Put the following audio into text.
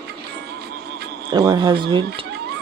আমার হাজবেন্ড।